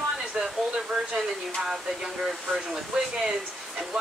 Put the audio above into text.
Is the older version, then you have the younger version with Wiggins and.